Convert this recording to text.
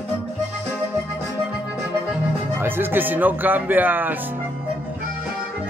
Así es que si no cambias.